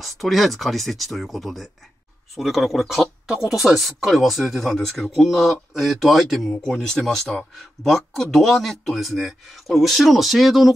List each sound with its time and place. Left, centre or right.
0.0 s speech: centre